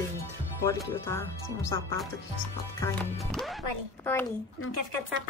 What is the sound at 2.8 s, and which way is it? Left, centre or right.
Speech, centre.